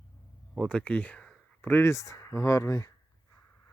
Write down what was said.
Отакий приріст гарний.